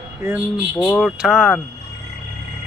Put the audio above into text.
In Bhutan.